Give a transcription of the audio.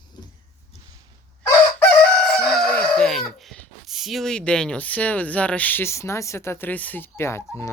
Цілий день. Цілий день. Оце зараз 16:35.